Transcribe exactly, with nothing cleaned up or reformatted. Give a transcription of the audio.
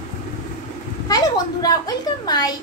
Hello বন্ধুরা, welcome my.